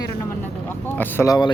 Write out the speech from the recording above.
Meron naman na daw ako. আসসালামু।